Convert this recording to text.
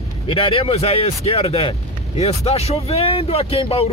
Viraremos à esquerda. Está chovendo aqui em Bauru.